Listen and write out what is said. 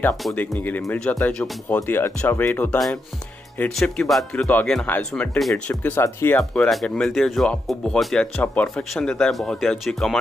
आपको देखने के लिए मिल जाता है, जो बहुत ही अच्छा वेट होता है। हेडशेप की बात करें तो अगेन आइसोमेट्रिक हेडशेप के साथ ही आपको रैकेट मिलती है, जो आपको बहुत ही अच्छा परफेक्शन देता है, बहुत ही अच्छी कमांड।